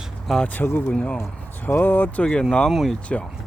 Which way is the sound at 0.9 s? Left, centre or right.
Centre.